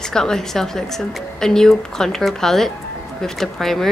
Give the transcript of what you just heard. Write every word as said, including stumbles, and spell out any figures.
Just got myself like some a new contour palette with the primer.